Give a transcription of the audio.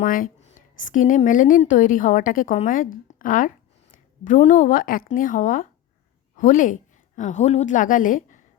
স্কিনে মেলানিন তৈরি হওয়াটাকে কমায়, আর ব্রণ বা অ্যাকনে হওয়া হলে হলুদ লাগালে।